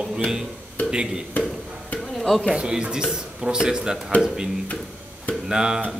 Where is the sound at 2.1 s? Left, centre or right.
Centre.